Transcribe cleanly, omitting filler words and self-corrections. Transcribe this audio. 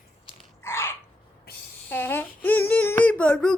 112 바로.